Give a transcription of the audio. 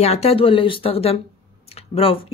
يعتاد ولا يستخدم؟ برافو.